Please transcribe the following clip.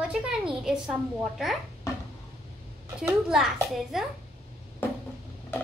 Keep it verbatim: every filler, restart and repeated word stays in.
What you're gonna need is some water, two glasses.